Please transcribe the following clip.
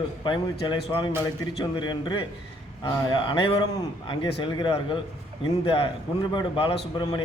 பழமுதிர்ச்சோலை, சுவாமிமலை, திருச்செந்தூர் என்று அனைவரும் அங்கே செல்கிறார்கள். இந்த குன்றுமேடு பாலசுப்பிரமணிய.